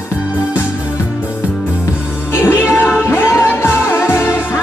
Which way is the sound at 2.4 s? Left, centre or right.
Left.